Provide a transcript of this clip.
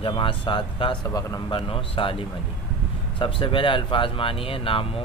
जमात 7 का सबक नंबर 9 सालिम अली। सबसे पहले अल्फाज मानी है नामो।